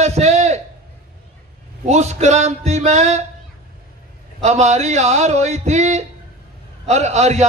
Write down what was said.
से उस क्रांति में हमारी हार हुई थी और हरियाणा।